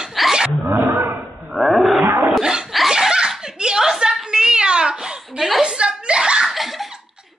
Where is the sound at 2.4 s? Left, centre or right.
Right.